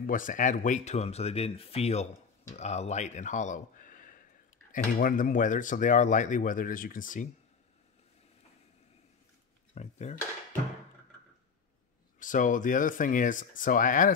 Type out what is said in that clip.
Was to add weight to them so they didn't feel light and hollow. And he wanted them weathered, so they are lightly weathered, as you can see. Right there. So the other thing is, so I added